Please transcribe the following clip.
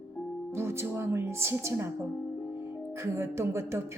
무저항을 실천하고 그 어떤 것도.